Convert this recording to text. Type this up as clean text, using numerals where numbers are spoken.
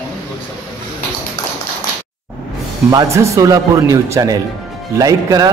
म्हणून दोन शब्द. माझं सोलापूर news channel like करा.